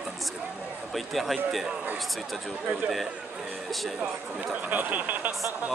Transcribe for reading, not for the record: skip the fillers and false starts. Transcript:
たんですけども、やっぱ1点入って落ち着いた状況で、試合を運べたかなと思います。